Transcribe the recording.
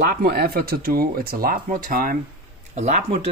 Lot more effort to do, it's a lot more time, a lot more